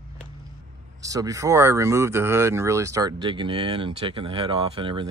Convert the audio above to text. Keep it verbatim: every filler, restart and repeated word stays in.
So before I remove the hood and really start digging in and taking the head off and everything,